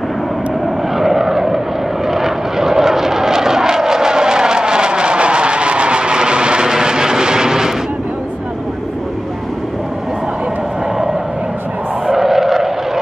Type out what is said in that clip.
It's another one for you, Alan. It's not even pictures.